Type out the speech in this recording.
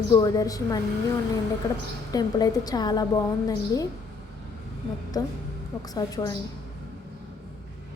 గోదర్శనం అన్నీ ఉన్నాయండి. ఇక్కడ టెంపుల్ అయితే చాలా బాగుందండి. మొత్తం ఒకసారి చూడండి.